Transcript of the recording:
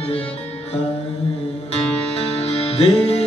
Hare.